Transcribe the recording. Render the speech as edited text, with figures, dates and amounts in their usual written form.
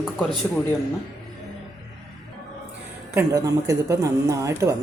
കുറച്ചുകൂടി ഒന്ന് കണ്ടോ, നമുക്കിതിപ്പോൾ നന്നായിട്ട് വന്നു.